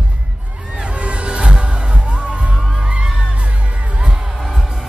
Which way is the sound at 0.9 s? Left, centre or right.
Right.